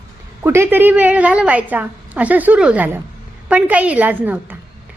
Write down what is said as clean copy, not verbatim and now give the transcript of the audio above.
कुठेतरी वेळ घालवायचा असं सुरू झालं. पण काही इलाज नव्हता.